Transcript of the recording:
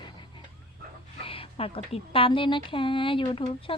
ฝากกดติดตามด้วยนะคะ YouTube ช่อง